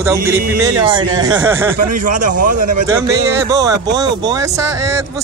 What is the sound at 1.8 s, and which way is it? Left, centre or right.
A man's voice, right.